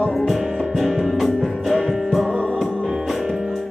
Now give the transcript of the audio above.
And come.